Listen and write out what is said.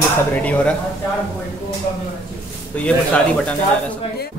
सब रेडी हो रहा है। तो ये प्रसादी बटाने जा रहा है सबको।